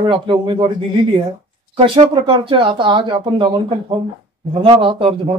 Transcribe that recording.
आपल्या उमेदवारी दिलेली आहे. कशा प्रकारचे आता आज आपण नामांकन फॉर्म भरणार आहात, अर्ज भरणार?